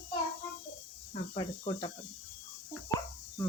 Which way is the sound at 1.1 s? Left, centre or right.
Left.